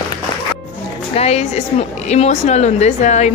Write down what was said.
Guys, emotional हुँदैछ होइन।